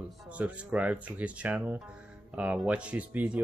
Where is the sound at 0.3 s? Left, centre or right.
Centre.